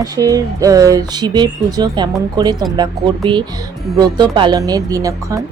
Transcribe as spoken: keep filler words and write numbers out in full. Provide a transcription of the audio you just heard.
মাসের শিবের পুজো কেমন করে তোমরা করবে, ব্রত পালনের দিনক্ষণ।